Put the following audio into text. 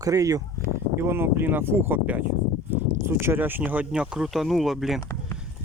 Крию. І воно, блін, а фух опять. З вчорашнього дня крутануло, блін.